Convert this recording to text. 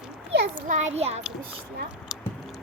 Yazılar yazmışlar.